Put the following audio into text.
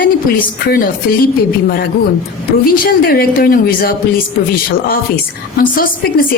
Ni Police Colonel Felipe B. Maragun, Provincial Director ng Rizal Police Provincial Office, ang suspect na si